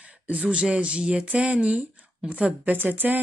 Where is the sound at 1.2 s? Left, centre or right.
Right.